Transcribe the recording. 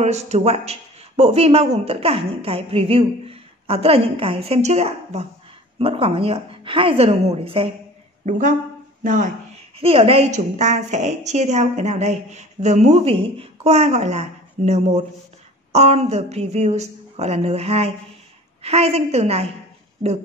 To watch. Bộ phim bao gồm tất cả những cái preview, à, tức là những cái xem trước ạ. Vâng, mất khoảng bao nhiêu ạ? 2 giờ đồng hồ để xem, đúng không? Rồi, thế thì ở đây chúng ta sẽ chia theo cái nào đây? The movie, cô gọi là N1, all the previews gọi là N2. Hai danh từ này được.